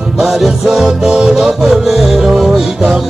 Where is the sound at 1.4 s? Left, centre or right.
Centre.